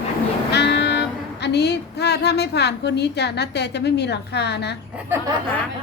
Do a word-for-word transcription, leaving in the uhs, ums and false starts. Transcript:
อ่า อันนี้ถ้าถ้าไม่ผ่านคนนี้จะนาแต่จะไม่มีหลังคานะ คะ